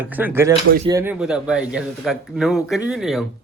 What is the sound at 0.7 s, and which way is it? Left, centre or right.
Speech, centre.